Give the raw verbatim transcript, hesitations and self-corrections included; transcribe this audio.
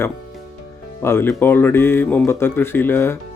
അപ്പോൾ അതിലിപ്പോൾ ഓൾറെഡി മുമ്പത്തെ കൃഷിയിലെ.